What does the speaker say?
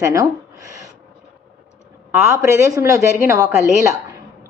ఆ ప్రదేశంలో జరిగిన ఒక లీల.